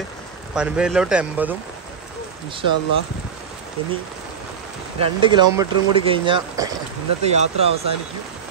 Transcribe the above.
പൻവേലിലോട്ട് 80ഉം. ഇൻഷാ അല്ലാ ഇനി 2 കിലോമീറ്ററും കൂടി കഴിഞ്ഞാൽ ഇന്നത്തെ യാത്ര അവസാനിക്കും.